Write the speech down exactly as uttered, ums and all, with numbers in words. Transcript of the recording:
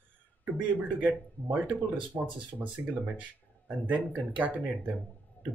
To be able to get multiple responses from a single image and then concatenate them to